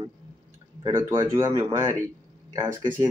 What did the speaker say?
Pero tú ayúdame, oh Madre, y haz que sienta.